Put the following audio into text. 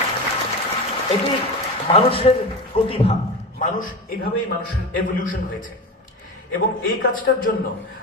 এটি মানুষের প্রতিভা, মানুষ এইভাবেই মানুষের এভলিউশন হয়েছে। এবং এই কাজটার জন্য।